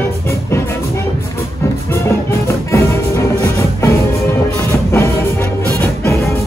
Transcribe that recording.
(no speech)